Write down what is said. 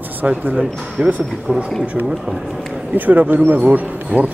հայտնել եմ, եւ ես այդ դիրքորոշումը մինչեւ հիմա էլ պնդում եմ։ Ինչ վերաբերում է, որ